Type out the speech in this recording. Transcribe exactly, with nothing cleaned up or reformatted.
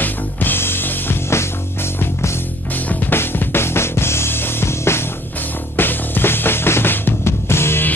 (no speech)